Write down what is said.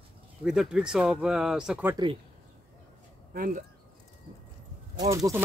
With the twigs of Sakhua tree. And और दोस्तों।